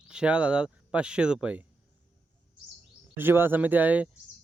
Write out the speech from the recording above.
4500 रुपये. पुढची बाजार समिती आहे.